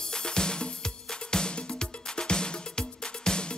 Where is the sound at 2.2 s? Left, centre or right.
Left.